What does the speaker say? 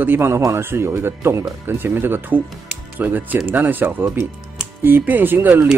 个地方的话呢是有一个洞的，跟前面这个凸做一个简单的小合并。以变形的。